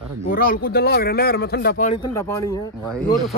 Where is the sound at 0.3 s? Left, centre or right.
Left.